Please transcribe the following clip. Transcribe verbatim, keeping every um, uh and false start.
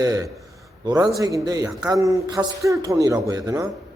노란색인데 약간 파스텔 톤이라고 해야 되나?